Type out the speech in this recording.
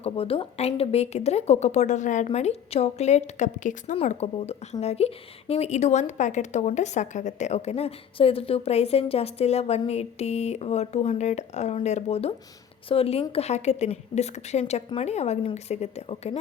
ಮಾಡ್ಕೋಬೋದು. ಆ್ಯಂಡ್ ಬೇಕಿದ್ದರೆ cocoa powder add ಮಾಡಿ ಚಾಕ್ಲೇಟ್ ಕಪ್ ಕೇಕ್ಸ್ನ ಮಾಡ್ಕೋಬೋದು. ಹಾಗಾಗಿ ನೀವು ಇದು ಒಂದು ಪ್ಯಾಕೆಟ್ ತೊಗೊಂಡ್ರೆ ಸಾಕಾಗುತ್ತೆ, ಓಕೆನಾ? ಸೊ ಇದ್ರದ್ದು ಪ್ರೈಸ್ ಏನು ಜಾಸ್ತಿ ಇಲ್ಲ, 180, 200 ಅರೌಂಡ್ ಇರ್ಬೋದು. ಸೊ ಲಿಂಕ್ ಹಾಕಿರ್ತೀನಿ, ಡಿಸ್ಕ್ರಿಪ್ಷನ್ ಚೆಕ್ ಮಾಡಿ, ಅವಾಗ ನಿಮ್ಗೆ ಸಿಗುತ್ತೆ, ಓಕೆನಾ?